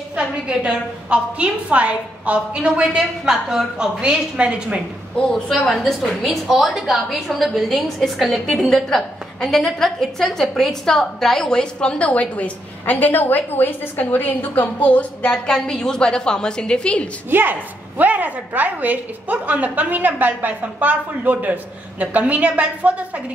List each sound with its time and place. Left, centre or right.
0.1 s a woman's voice: centre
5.1 s a woman's voice: centre
17.3 s a woman's voice: right